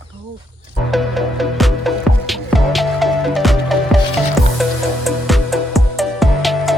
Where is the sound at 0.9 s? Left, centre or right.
Centre.